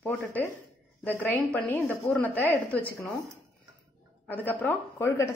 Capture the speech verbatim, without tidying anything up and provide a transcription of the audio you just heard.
போட்டுட்டு இதை கிரைண்ட் பண்ணி இந்த பூரணத்தை எடுத்து வச்சுக்கணும். அதுக்கப்புறம் கொழுக்கட்டை.